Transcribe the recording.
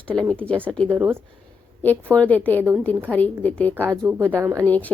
मी तिच्यासाठी दररोज एक फळ देते, 2-3 खारीक देते, काजू, बदाम आणि एक.